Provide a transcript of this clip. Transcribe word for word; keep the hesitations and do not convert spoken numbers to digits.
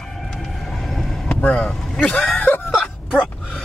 Bruh. Bruh.